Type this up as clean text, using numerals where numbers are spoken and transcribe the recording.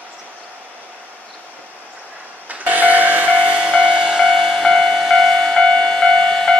(no speech)